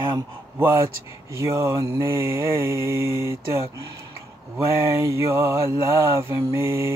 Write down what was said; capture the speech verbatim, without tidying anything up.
Am what you need when you're loving me.